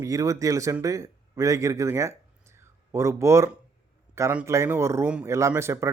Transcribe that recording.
27 cent விலைக்கு இருக்குதுங்க. ஒரு போர், கரண்ட் லைனு, ஒரு ரூம் எல்லாமே செப்பரேட்.